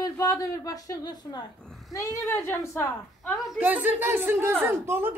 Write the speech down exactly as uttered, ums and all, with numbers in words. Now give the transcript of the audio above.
Ver, bana da ver, başlığını Sunay. Neyini vereceğim sana? Ama bir Gözün doysun gözün. Dolu.